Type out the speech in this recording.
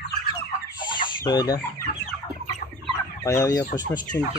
Şöyle. Bayağı yapışmış çünkü.